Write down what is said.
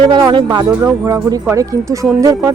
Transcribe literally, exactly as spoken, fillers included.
বেলা অনেক বাঁদররাও ঘোরাঘুরি করে, কিন্তু সন্ধ্যের পর।